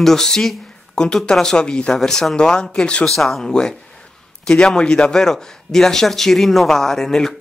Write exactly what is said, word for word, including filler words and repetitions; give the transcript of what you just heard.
Sì con tutta la sua vita, versando anche il suo sangue. Chiediamogli davvero di lasciarci rinnovare nel